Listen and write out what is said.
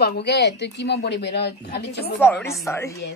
भएको के त्यो किमा बढी भएर अलिक। Sorry, sorry.